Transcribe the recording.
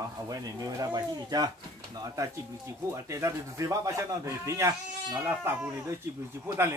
အဝဲန့ၣ်မ့ၢ်ဝဲဒၣ်ပှၤဟံၣ်ကစၢ် အတၢ်စံးဘျုးစံးဖှိၣ် အတဲတၢ်တသ့ဘၣ် ဘၣ်ဆၣ်နီၤဒီးသ့ၣ်ညါ လၢသးပူၤန့ၣ်ဒီးစံးဘျုးစံးဖှိၣ်တၢ်လဲ